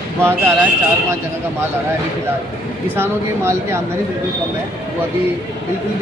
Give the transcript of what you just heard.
वहाँ का आ रहा है, 4-5 जगह का माल आ रहा है अभी फ़िलहाल। किसानों के माल की आमदनी बिल्कुल कम है, वो अभी बिल्कुल।